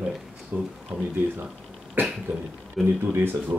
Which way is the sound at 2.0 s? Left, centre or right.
Right.